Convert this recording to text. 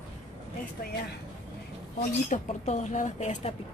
Esto ya, hoyitos por todos lados que ya está picado.